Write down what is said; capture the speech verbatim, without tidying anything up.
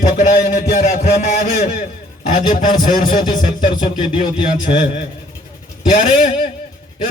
પકડાય એને ત્યાં રાખવામાં આવે. આજે પણ સોળસો થી સત્તરસો કેદીઓ ત્યાં છે. ત્યારે.